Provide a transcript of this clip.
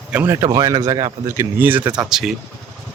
এমন একটা ভয়ানক জায়গায় আপনাদেরকে নিয়ে যেতে চাচ্ছি।